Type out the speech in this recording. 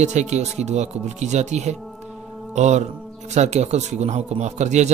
है कि उसकी दुआ कबूल की जाती है और इफ्तार के वक्त उसके गुनाहों को माफ़ कर दिया जाता।